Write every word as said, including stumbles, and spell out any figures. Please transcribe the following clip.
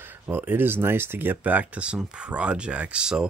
Well, it is nice to get back to some projects. So